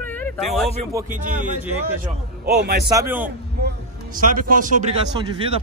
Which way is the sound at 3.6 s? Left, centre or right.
Right.